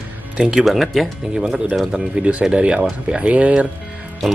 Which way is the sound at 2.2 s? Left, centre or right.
Centre.